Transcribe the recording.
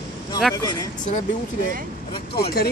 No, va bene? Sarebbe utile e carino.